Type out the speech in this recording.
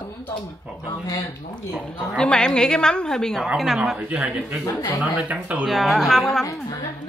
Mắm tôm à. Ngon ha, món gì cũng ngon. Nhưng mà em nghĩ cái mắm hơi bị ngọt cái năm á. Thì chứ hay nhìn cái ruột của nó trắng tươi luôn. Dạ, không cái mắm.